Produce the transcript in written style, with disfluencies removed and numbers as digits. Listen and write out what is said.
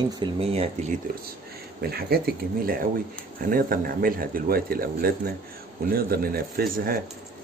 Delete. من الحاجات الجميلة قوي هنقدر نعملها دلوقتي لأولادنا ونقدر ننفذها.